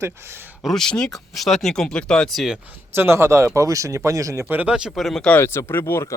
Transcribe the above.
Ручник в штатній комплектації. Це, нагадаю, повишені, понижені передачі перемикаються, приборка.